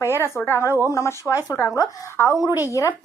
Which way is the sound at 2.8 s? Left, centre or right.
Left.